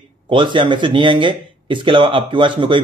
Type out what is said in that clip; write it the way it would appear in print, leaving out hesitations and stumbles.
Calls या message नहीं आएंगे। इसके अलावा आपकी वॉच में कोई